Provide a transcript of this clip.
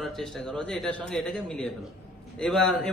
চেষ্টা করো যে এটার সঙ্গে এটাকে মিলিয়ে ফেলো। এবার।